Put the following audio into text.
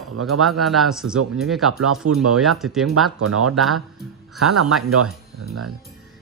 Và các bác đang sử dụng những cái cặp loa full mới thì tiếng bass của nó đã khá là mạnh rồi. Đấy.